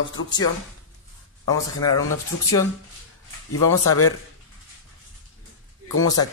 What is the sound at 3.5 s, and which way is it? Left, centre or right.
Speech, left.